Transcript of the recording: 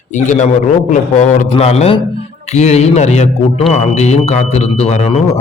இங்கே நம்ம ரோப்பில் போகிறதுனால கீழேயும் நிறைய கூட்டம், அங்கேயும் காத்திருந்து வரணும்.